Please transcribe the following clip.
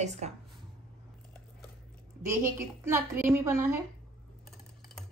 इसका। देखिए कितना क्रीमी बना है।